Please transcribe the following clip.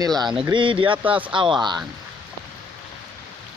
Inilah negeri di atas awan.